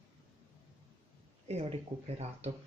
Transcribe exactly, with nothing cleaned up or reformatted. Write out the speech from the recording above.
E ho recuperato.